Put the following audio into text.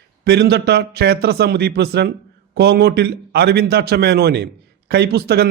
പെരുന്തട്ട ക്ഷേത്ര സമിതി പ്രസിഡന്റ് കോങ്ങോട്ടിൽ അരവിന്ദാക്ഷ മേനോനെ കൈപ്പുസ്തകം.